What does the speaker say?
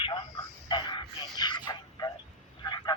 Ciąg S5 Sprinter.